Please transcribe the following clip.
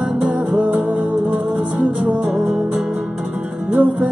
Never lost control. Your